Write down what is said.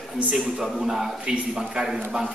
In seguito ad una crisi bancaria di una banca.